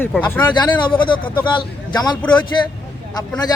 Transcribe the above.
আপনারা জানেন অবগত, গতকাল জামালপুরে হয়েছে। আপনারা।